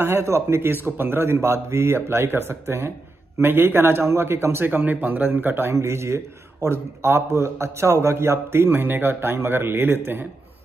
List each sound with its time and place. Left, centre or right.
0.0 s a man's voice: right
4.6 s a man's voice: right
5.7 s speech: right